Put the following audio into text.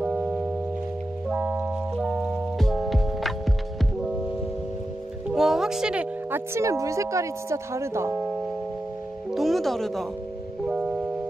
와, 확실히 아침에 물 색깔이 진짜 다르다. 너무 다르다.